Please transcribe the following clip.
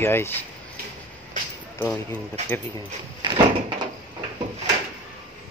Guys, ito yung battery, guys.